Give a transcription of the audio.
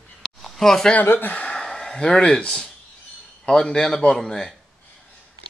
Well, I found it. There it is, hiding down the bottom there.